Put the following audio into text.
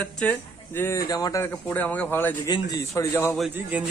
যাচ্ছে যে জামাটাকে পরে আমাকে ভালো লাগছে, গেঞ্জি, সরি জামা বলছি, গেঞ্জি।